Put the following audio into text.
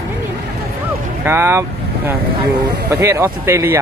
ครับอยู่ประเทศออสเตรเลีย